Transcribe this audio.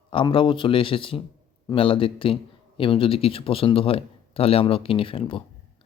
আমরাও চলে এসেছি মেলা দেখতে এবং যদি কিছু পছন্দ হয় তাহলে আমরাও কিনে ফেলবো।